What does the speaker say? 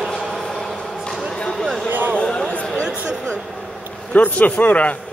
40-0. 40-0 ha.